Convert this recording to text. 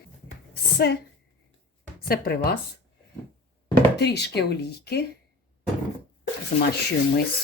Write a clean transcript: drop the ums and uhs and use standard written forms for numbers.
Все. Все при вас. Трішки олійки. Змащую миску.